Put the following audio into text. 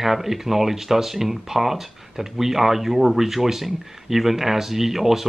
Have acknowledged us in part, that we are your rejoicing, even as ye also.